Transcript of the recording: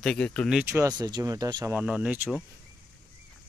থেকে একটু নিচু আছে জমিটা, সামান্য নিচু।